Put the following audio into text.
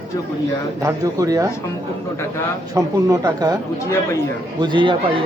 ধার্য করিয়া ধার্য করিয়া সম্পূর্ণ টাকা সম্পূর্ণ টাকা বুঝিয়া পাইয়া। বুঝিয়া পাইয়া।